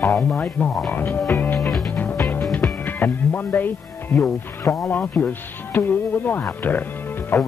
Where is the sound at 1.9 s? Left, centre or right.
Left.